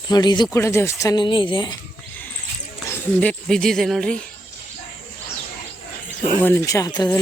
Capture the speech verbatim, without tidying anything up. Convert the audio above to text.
ನೋಡಿ, ಇದು ಕೂಡ ದೇವಸ್ಥಾನನೇ ಇದೆ. ಬೆಕ್ಕು ಬಿದ್ದಿದೆ ನೋಡ್ರಿ. ಒಂದು ನಿಮಿಷ ಹತ್ರದಲ್ಲಿ.